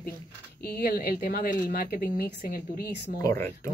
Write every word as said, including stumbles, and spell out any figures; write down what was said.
Y el, el tema del marketing mix en el turismo. Correcto.